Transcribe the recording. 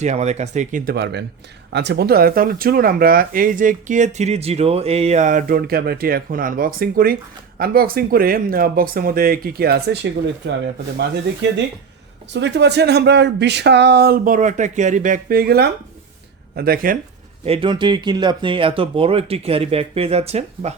আমাদের কাছ থেকে কিনতে পারবেন। আচ্ছা বন্ধুরা, তাহলে চলুন আমরা এই যে K30 এই ড্রোন ক্যামেরাটি এখন আনবক্সিং করি। আনবক্সিং করে বক্সের মধ্যে কি কি আছে সেগুলো একটু আমি আপনাদের মাঝে দেখিয়ে দিই। সো দেখতে পাচ্ছেন আমরা বিশাল বড় একটা ক্যারি ব্যাগ পেয়ে গেলাম। দেখেন, এই ড্রোনটি কিনলে আপনি এত বড় একটি ক্যারি ব্যাগ পেয়ে যাচ্ছেন। বাহ।